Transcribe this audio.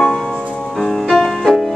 (no speech)